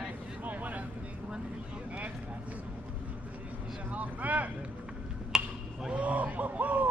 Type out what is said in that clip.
Come on, win it.